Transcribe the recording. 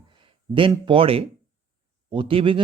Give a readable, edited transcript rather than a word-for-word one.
দেন পরে অতিবেগুনি।